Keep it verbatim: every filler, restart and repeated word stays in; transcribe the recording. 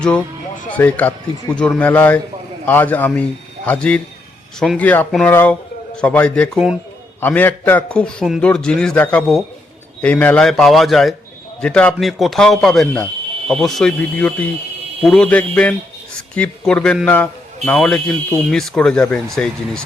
পুজো, সেই কার্তিক পুজোর মেলায় আজ আমি হাজির। সঙ্গে আপনারাও সবাই দেখুন। আমি একটা খুব সুন্দর জিনিস দেখাবো, এই মেলায় পাওয়া যায়, যেটা আপনি কোথাও পাবেন না। অবশ্যই ভিডিওটি পুরো দেখবেন, স্কিপ করবেন না, না হলে কিন্তু মিস করে যাবেন সেই জিনিস।